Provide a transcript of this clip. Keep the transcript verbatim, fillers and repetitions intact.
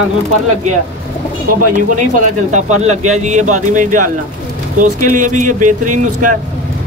आंख में पर लग गया तो भाइयों को नहीं पता चलता पर लग गया जी, ये बाजी में ही डालना, तो उसके लिए भी ये बेहतरीन नुस्खा है।